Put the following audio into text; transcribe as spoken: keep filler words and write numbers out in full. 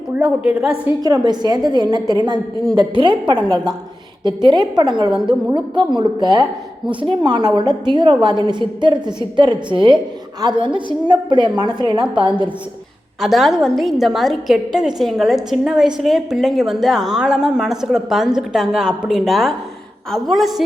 புள்ள குட்டிகளுக்கெல்லாம் சீக்கிரம் போய் சேர்ந்தது என்ன தெரியுமா? இந்த திரைப்படங்கள் தான். இந்த திரைப்படங்கள் வந்து முழுக்க முழுக்க முஸ்லீம் மாணவர்களோட தீவிரவாதின்னு சித்தரித்து சித்தரித்து அது வந்து சின்ன பிள்ளைய மனசுலலாம் பதிஞ்சிருச்சு. அதாவது வந்து இந்த மாதிரி கெட்ட விஷயங்களை சின்ன வயசுலேயே பிள்ளைங்க வந்து ஆழமாக மனசுக்குள்ளே பதிஞ்சுக்கிட்டாங்க அப்படின்னா அவ்வளோ.